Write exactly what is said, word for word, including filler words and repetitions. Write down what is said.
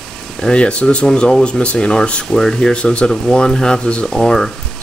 Uh, yeah, so this one is always missing an r squared here, so instead of one half, this is r.